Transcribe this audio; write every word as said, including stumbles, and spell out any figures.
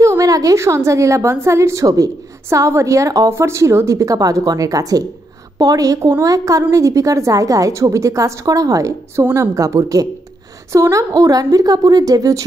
ওমের আগে সঞ্জয় লীলা বনসালির ছবি সাওয়ারিয়ার অফার ছিল দীপিকা পাদুকোনের কাছে। পরে কোনো এক কারণে দীপিকার জায়গায় ছবিতে কাস্ট করা হয় সোনাম কাপুরকে। সোনাম ও রণবীর কাপুরের ডেবিউ।